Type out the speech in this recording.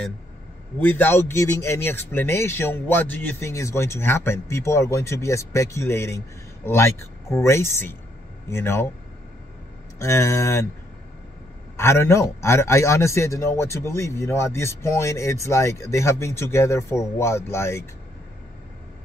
Without giving any explanation, what do you think is going to happen? People are going to be speculating like crazy, you know? And I don't know. I honestly, I don't know what to believe. You know, at this point, it's like they have been together for what, like